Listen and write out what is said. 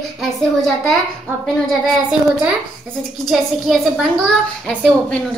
ऐसे हो जाता है, ओपन हो जाता है, ऐसे हो जाए, ऐसे कि जैसे कि ऐसे बंद हो, ऐसे ओपन हो।